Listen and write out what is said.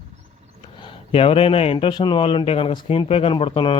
ఎవరైనా ఇంట్రెస్ట్ ఉన్న వాళ్ళు ఉంటే కనుక స్క్రీన్పై కనబడుతున్న.